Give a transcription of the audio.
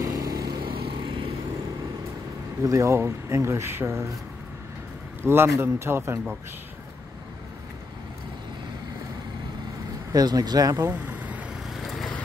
Look at the old English London telephone box. Here's an example.